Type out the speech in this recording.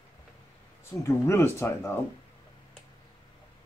Some gorillas tightened that up.